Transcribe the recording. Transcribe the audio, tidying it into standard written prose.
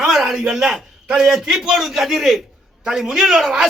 வெல்ல தலையை தீப்போடு கதிரு தலை முனியலோட.